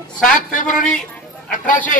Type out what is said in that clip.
7 February 1800.